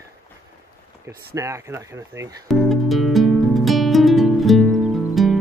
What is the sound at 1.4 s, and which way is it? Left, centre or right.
Speech, centre.